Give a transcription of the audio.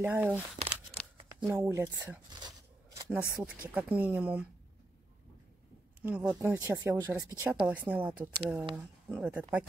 На улице на сутки как минимум. Вот, ну сейчас я уже распечатала, сняла тут этот пакет.